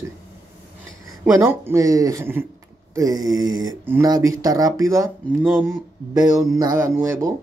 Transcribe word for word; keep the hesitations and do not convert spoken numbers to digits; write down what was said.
Bueno, eh, eh, una vista rápida, no veo nada nuevo.